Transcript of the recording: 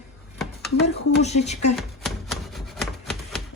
Верхушечка.